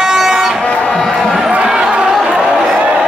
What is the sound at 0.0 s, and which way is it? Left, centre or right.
Music, centre.